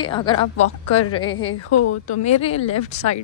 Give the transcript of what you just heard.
अगर आप वॉक कर रहे हो तो मेरे लेफ़्ट साइड।